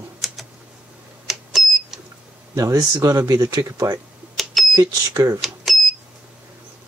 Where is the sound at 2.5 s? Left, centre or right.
Right.